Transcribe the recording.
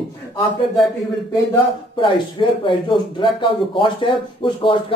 After that he will pay the price, fair price. जो drug का जो cost है उस कॉस्ट का।